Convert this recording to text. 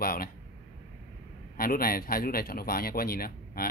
Vào này. Hai nút này chọn được vào nha, các bạn nhìn nữa. Đấy.